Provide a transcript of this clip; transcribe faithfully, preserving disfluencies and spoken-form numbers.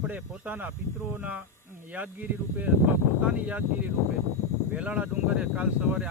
આપણે પોતાના પિતૃઓના યાદગીરી રૂપે અથવા પોતાની યાદગીરી રૂપે વેલાળા ડુંગરે કાલ સવારે.